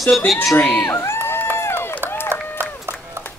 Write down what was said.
The Big Train.